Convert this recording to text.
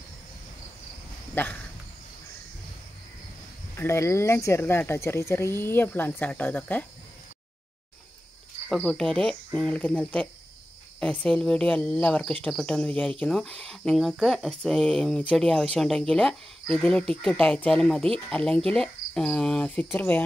ഇതാ കണ്ടോ, എല്ലാം ചെറുതാട്ടോ, ചെറിയ ചെറിയ പ്ലാന്റ്സ് ആട്ടോ ഇതൊക്കെ. അപ്പോൾ കൂട്ടുകാരെ, നിങ്ങൾക്ക് ഇന്നലത്തെ സെയിൽ വീഡിയോ എല്ലാവർക്കും ഇഷ്ടപ്പെട്ടു എന്ന് വിചാരിക്കുന്നു. നിങ്ങൾക്ക് ചെടി ആവശ്യമുണ്ടെങ്കിൽ ഇതിൽ ടിക്കറ്റ് അയച്ചാലും മതി, അല്ലെങ്കിൽ പിക്ചർ.